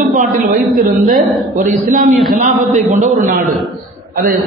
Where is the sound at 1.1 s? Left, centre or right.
Centre.